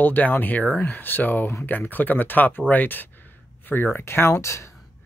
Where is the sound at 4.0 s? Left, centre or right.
Left.